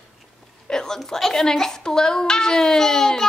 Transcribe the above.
It looks like an explosion.